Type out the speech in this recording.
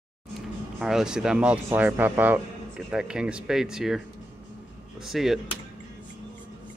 All right, let's see that multiplier pop out. Get that king of spades here. Let's see it.